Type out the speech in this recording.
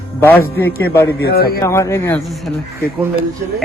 বাঁশ দিয়ে কে বাড়ি দিয়েছে? আমার এই মেজো ছেলে। কে, কোন মেজো ছেলে?